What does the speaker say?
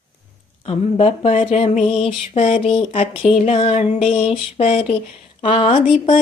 Amba Parameshwari Akhilandeshwari Adi.